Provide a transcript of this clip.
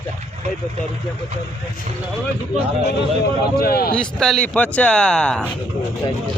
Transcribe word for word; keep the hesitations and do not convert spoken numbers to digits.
ભાઈ પચાસ રૂપિયા, પચાસ રૂપિયા. પિસ્તાલીસ પચાસ.